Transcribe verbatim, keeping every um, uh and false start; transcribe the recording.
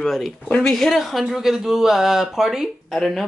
Everybody. When we hit a hundred, we're gonna do a party. I don't know.